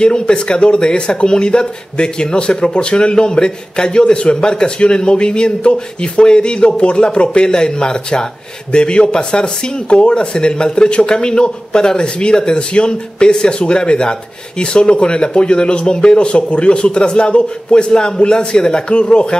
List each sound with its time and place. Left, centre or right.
0.0 s speech: left